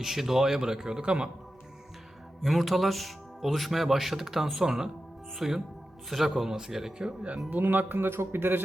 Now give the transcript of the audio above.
İşi doğaya bırakıyorduk ama yumurtalar oluşmaya başladıktan sonra suyun sıcak olması gerekiyor. Yani bunun hakkında çok bir derece